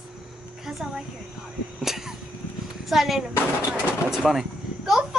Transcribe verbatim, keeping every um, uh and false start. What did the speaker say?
Because I like Harry Potter. So I named him Harry Potter. That's funny. Go.